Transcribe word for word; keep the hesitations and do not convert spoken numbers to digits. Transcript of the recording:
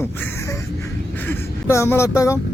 നമ്മളൊട്ടകം.